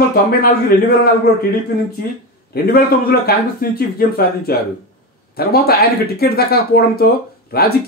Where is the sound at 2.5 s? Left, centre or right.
Left.